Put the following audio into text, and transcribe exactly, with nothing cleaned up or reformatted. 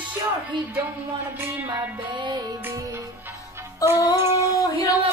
Sure he don't wanna be my baby. Oh, he don't.